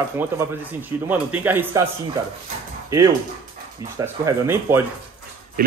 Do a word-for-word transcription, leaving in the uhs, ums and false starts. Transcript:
A conta vai fazer sentido. Mano, tem que arriscar sim, cara. Eu... Ixi, tá escorregando, nem pode. Ele